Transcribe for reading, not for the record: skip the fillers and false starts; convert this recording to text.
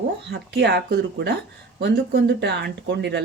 ಅಕ್ಕಿ ಹಾಕಿದ್ರು ಕೂಡ ಒಂದಕ್ಕೊಂದು ಅಂಟ್ಕೊಂಡಿರಲ್ಲ.